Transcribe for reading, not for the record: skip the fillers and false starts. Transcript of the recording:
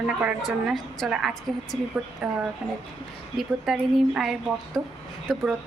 রান্না করার জন্য। চলো আজকে হচ্ছে মানে বিপত্তারিণী মায়ের ব্রত, তো ব্রত।